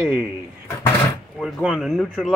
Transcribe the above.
Okay, we're going to neutralize.